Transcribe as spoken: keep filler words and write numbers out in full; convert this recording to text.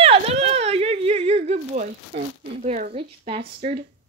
No, no, no, you're, you're, you're a good boy. You're a rich bastard.